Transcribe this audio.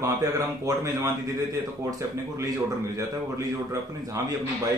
वहाँ पे अगर हम कोर्ट में जमानती दे देते हैं तो कोर्ट से अपने को रिलीज ऑर्डर मिल जाता है। वो रिलीज ऑर्डर अपने जहाँ भी अपनी बाइक।